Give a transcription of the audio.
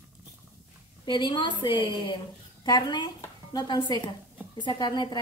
Pedimos carne no tan seca. Esa carne trae.